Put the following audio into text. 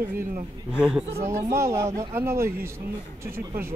Вільно. Заломала, аналогічно, ну чуть-чуть пожорстче.